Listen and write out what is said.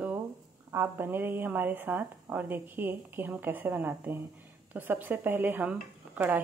तो आप बने रहिए हमारे साथ और देखिए कि हम कैसे बनाते हैं। तो सबसे पहले हम कढ़ाई।